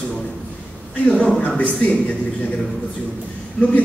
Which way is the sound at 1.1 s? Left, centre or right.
Left.